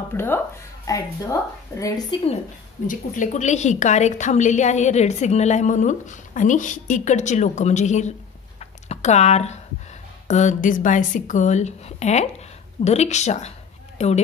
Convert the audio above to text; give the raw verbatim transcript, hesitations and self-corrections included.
At the red signal. म्हणजे कुठले कुठले? ही कार एक थांबलेली आहे, रेड सिग्नल आहे म्हणून, आणि इकडचे लोक म्हणजे ही car, this bicycle and the rickshaw एवढे.